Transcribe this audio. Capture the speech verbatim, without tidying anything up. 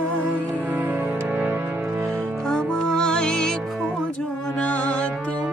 আমায় খোঁজো না।